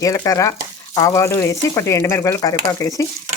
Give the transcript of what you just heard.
జీలకర్ర, ఆవాలు వేసి కొంచెం ఎండుమిరపకాయలు, కరివేపాకు వేసి.